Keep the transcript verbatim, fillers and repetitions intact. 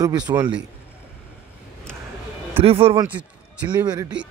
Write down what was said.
Rupees only. Three four one chilli variety.